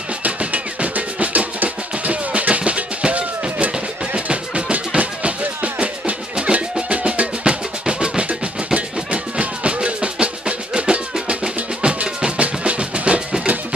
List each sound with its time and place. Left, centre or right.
0.2 s drum: right
4.7 s music: right